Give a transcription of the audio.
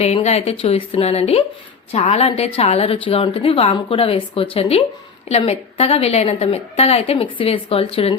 ప్లెయిన్గా అయితే చూపిస్తున్నానండి. చాలా అంటే చాలా రుచిగా ఉంటుంది. వాము కూడా వేసుకోవచ్చండి. ఇలా మెత్తగా వీలైనంత మెత్తగా అయితే మిక్సీ వేసుకోవాలి. చూడండి.